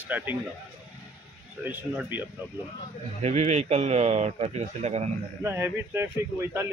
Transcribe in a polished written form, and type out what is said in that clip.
Starting now, so it should not be a problem. Heavy vehicle traffic आशिल्ल्या कारणान. ना, heavy traffic वयताली.